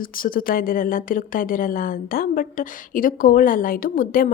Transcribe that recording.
ಸುತ್ತಾ ಇದ್ದೀರಲ್ಲ, ತಿರುಗ್ತಾ ಇದ್ದೀರಲ್ಲ ಅಂತ. ಬಟ್ ಇದು ಕೋಳಲ್ಲ, ಇದು ಮುದ್ದೆ.